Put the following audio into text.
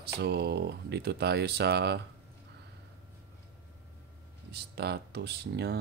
So, dito tayo sa status niya.